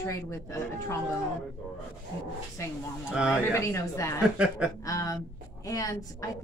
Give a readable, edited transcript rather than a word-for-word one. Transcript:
Portrayed with a trombone, saying wah wah wah. Everybody knows that. And I